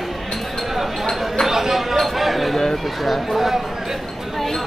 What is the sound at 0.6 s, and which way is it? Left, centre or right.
Clink, centre.